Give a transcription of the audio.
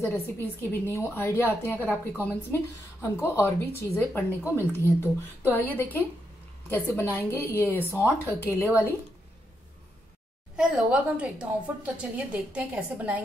Recipes की भी new idea आते हैं अगर आपके कमेंट्स में हमको और भी चीज़ें पढ़ने को मिलती हैं। तो आइए देखें कैसे बनाएंगे ये सौंठ केले वाली। Hello, welcome to Ekta home food. तो चलिए देखते हैं कैसे बनाएंगे।